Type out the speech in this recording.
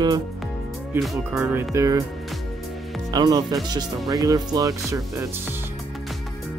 Beautiful card right there. I don't know if that's just a regular Flux or if that's